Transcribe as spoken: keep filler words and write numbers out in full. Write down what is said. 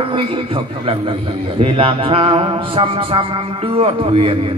Nghĩ thực là người hiền. Thì làm sao? Xăm xăm đưa thuyền.